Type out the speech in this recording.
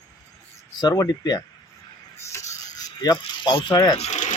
सर्व डिप्प्या या पावसाळ्यात.